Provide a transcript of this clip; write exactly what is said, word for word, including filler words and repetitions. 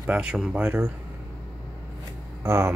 Bathroom Biter. Um.